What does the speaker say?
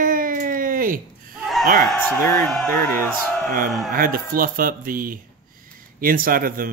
Yay! All right, so there it is. I had to fluff up the inside of the